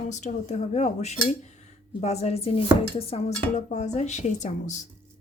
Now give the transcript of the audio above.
চামচটা হতে হবে অবশ্যই বাজারে যে নির্ধারিত চামচগুলো পাওয়া যায় সেই চামচ।